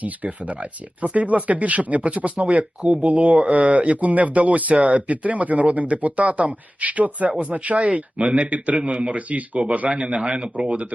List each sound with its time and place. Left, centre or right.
0.0 s speech: right
8.8 s speech: right
9.7 s speech: right